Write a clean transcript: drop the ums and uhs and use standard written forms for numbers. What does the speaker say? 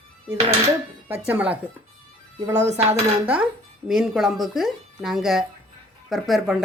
இது வந்து பச்சை மிளகு. இவ்வளவு சாதனம் தான் மீன் குழம்புக்கு நாங்கள் ப்ரிப்பேர் பண்ணுறோம்.